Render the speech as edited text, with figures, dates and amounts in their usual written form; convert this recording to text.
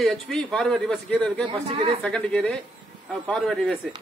HP forward reverse gear இருக்கு. First gear, second gear, forward reverse.